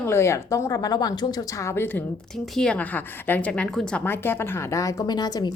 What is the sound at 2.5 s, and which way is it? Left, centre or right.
Speech, centre.